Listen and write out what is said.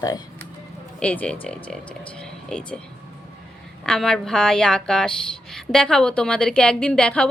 এই যে এই যে এই যে এই যে এই যে, এই যে আমার ভাই আকাশ, দেখাবো তোমাদেরকে একদিন দেখাবো।